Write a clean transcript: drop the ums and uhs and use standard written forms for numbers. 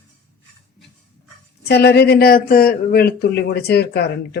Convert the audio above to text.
ചിലർ ഇതിന്റെ അകത്ത് വെളുത്തുള്ളി കൂടി ചേർക്കാറുണ്ട്.